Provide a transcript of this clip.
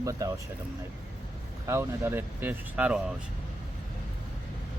બતાવશે તમને. ખાવ ને ત્યારે ટેસ્ટ સારો આવશે.